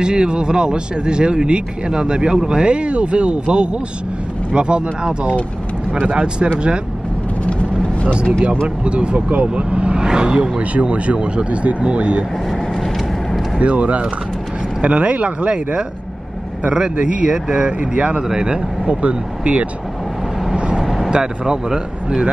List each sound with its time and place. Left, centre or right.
0.0 s speech: right
7.4 s vehicle: left
8.1 s speech: right
10.6 s speech: right
13.6 s speech: right; by 22.3 s centre